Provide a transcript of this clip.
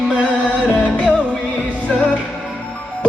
말하고 있어.